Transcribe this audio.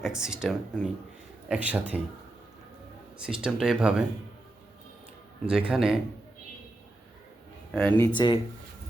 এক সিস্টেম, মানে একসাথেই। সিস্টেমটা এভাবে, যেখানে নিচে।